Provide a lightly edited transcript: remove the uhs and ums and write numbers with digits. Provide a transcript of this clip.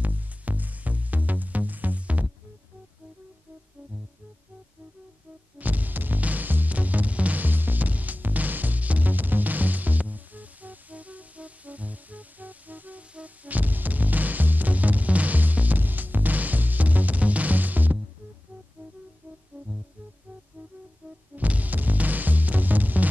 (no speech)